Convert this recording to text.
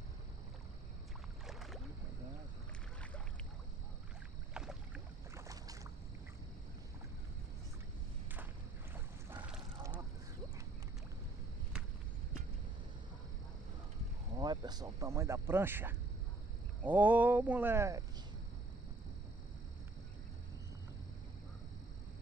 Olha, pessoal, o tamanho da prancha. Ô, moleque!